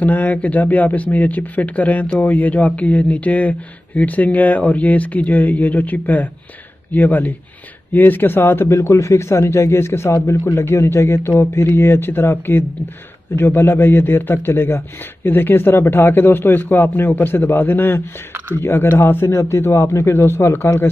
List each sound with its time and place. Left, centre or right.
0.0 s a man's voice: left